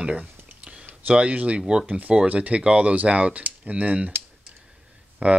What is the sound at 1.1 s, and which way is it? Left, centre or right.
Speech, right.